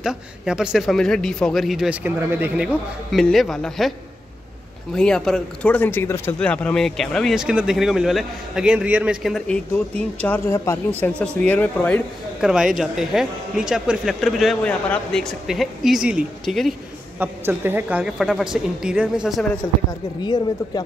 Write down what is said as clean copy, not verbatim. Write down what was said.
यहाँ पर सिर्फ हमें जो है डीफॉगर ही जो है इसके अंदर हमें देखने को मिलने वाला है। वहीं यहाँ पर थोड़ा सा नीचे की तरफ चलते हैं, यहाँ पर हमें कैमरा भी है इसके अंदर देखने को मिलने वाला है। अगेन रियर में इसके अंदर 1 2 3 4 जो है parking sensors rear में प्रोवाइड करवाए जाते हैं। नीचे आपको रिफ्लेक्टर भी जो है वो यहाँ पर आप देख सकते हैं ईजीली, ठीक है जी। अब चलते हैं कार के फटाफट से इंटीरियर में। सबसे पहले चलते हैं कार के रियर में। तो क्या